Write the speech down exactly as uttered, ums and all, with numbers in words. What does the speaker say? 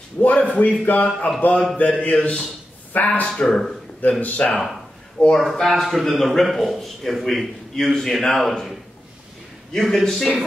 What if we've got a bug that is faster than sound, or faster than the ripples, if we use the analogy? You can see